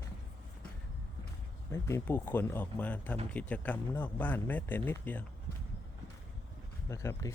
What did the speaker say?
ไม่มีผู้คนออกมาทำกิจกรรมนอกบ้านแม้แต่นิดเดียว นะครับนี่